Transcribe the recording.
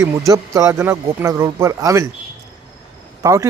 મુજબ તળાજાના ગોપનાથ રોડ પર આવેલ પાવઠી.